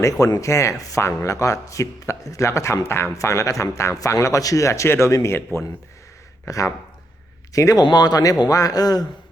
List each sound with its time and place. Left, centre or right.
0.4 s speech: left
7.5 s speech: left
7.9 s speech: left